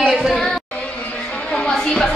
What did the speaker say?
¿Cómo así?